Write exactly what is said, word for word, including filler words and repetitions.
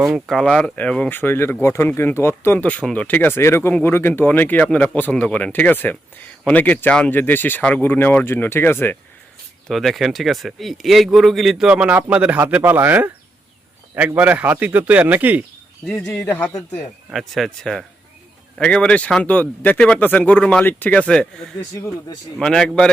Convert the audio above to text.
এবং কালার এবং শরীরের গঠন কিন্তু অত্যন্ত সুন্দর, ঠিক আছে। এরকম গরু কিন্তু অনেকেই আপনারা পছন্দ করেন, ঠিক আছে। অনেকে চান যে দেশি ষাঁড় গরু নেওয়ার জন্য, ঠিক আছে। তো দেখেন, ঠিক আছে, এই এই গরুগুলি তো মানে আপনাদের হাতে পালা, হ্যাঁ, একবারে হাতি তো তৈয়ার নাকি? জি জি, এটা হাতের তৈরি। আচ্ছা আচ্ছা, একেবারে শান্ত, দেখতে পারতেছেন গরুর মালিক, ঠিক আছে। এটা দেশি গরু, দেশি। মানে একবারে।